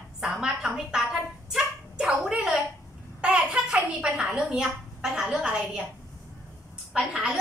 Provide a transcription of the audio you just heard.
สามารถทำให้ตาท่านชัดเจ๋วได้เลย แต่ถ้าใครมีปัญหาเรื่องนี้ปัญหาเรื่องอะไรเดีย ปัญหาเรื่อง